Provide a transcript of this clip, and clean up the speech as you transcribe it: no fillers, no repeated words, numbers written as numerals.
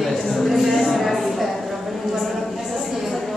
Potrebbe essere a ferro, perché.